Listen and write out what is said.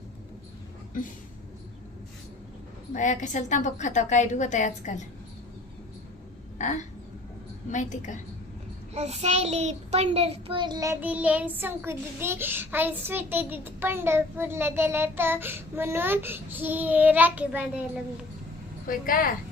बाया, कशाला तंबाखू खाता? काय बी होत आहे आजकाल, आ माहिती का? सायली पंढरपूरला दिली आणि संकू दिदी आणि स्वीटी दिदी पंढरपूरला दिल्या, तर म्हणून ही राखी बांधायला लागली. होय का?